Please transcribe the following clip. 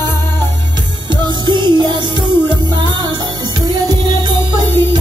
Los días duran más, la historia tiene poco y final.